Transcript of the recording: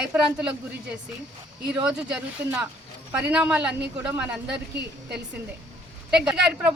భయభ్రాంతులకు గురి చేసి ఈరోజు జరుగుతున్న పరిణామాలన్నీ కూడా మనందరికీ తెలిసిందే. అంటే గారి.